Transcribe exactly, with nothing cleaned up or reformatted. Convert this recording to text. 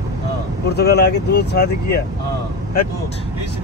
हाँ। पुर्तगाल आके दोस्त शादी किया। हाँ। तो इस।